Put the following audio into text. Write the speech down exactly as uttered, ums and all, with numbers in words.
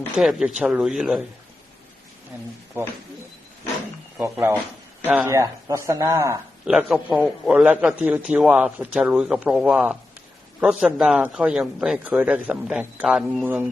เทพจะฉลุยเลย งั้นพวกพวกเรา อ่า เชียร์รสนา แล้วก็เพราะแล้วก็ที่ที่ว่าฉลุยก็เพราะว่า รสนาเขายังไม่เคยได้ตำแหน่งการเมือง